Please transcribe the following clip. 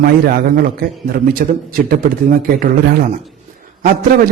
രാഗങ്ങളൊക്കെ നിർമ്മിച്ചതും ചിട്ടപ്പെടുത്തിയതുമൊക്കെ ആയിട്ടുള്ള ഒരാളാണ്. അത്ര വലിയ.